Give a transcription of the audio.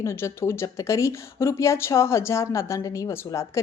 જથ્થો જપ્ત કરી રૂપિયા 6,000ના દંડની વસૂલાત કરી.